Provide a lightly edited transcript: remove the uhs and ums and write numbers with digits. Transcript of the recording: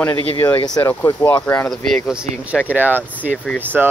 Wanted to give you, like I said, a quick walk around of the vehicle so you can check it out, see it for yourself.